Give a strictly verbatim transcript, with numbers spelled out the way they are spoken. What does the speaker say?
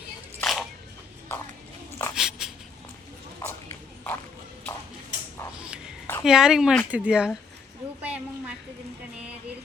ಯಾರಿಗೆ ಮಾಡ್ತಿದ್ಯಾ? ರೂಪ ಎಮ್ಮಂಗ್ ಮಾಡ್ತಿದ್ದೀನಿ ಕಣೆ, ರೀಲ್.